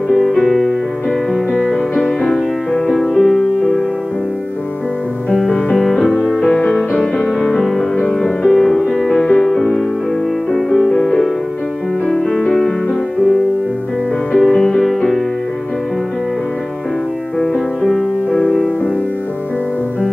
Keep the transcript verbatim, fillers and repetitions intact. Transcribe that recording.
(no speech)